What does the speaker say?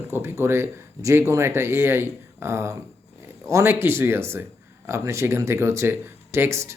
Copy করে যে কোনো একটা এআই, অনেক কিছুই আছে, আপনি সেখান থেকে হচ্ছে টেক্সট।